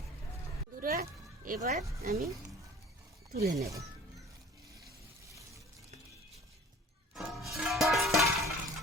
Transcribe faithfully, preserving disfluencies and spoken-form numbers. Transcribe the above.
বন্ধুরা, এবার আমি তুলে নেব।